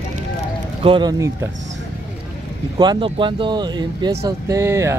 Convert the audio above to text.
Coronitas. ¿Y cuándo empieza usted a